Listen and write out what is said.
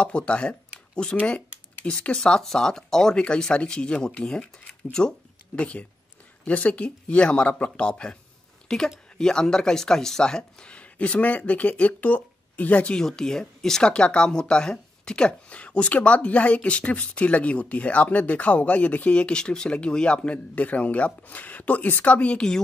होता है उसमें इसके साथ साथ और भी कई सारी चीज़ें होती हैं जो देखिए, जैसे कि ये हमारा प्लग टॉप है, ठीक है, ये अंदर का इसका हिस्सा है। इसमें देखिए एक तो यह चीज़ होती है, इसका क्या काम होता है, ठीक है। उसके बाद यह एक स्ट्रिप्स थी लगी होती है, आपने देखा होगा, ये देखिए एक स्ट्रिप से लगी हुई है, आपने देख रहे होंगे आप। तो इसका भी एक यू